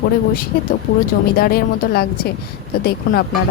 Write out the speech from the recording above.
উপরে বসিয়ে তো পুরো জমিদারের মতো লাগছে। তো দেখুন আপনারা।